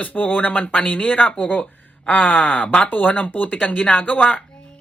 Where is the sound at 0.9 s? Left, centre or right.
Left.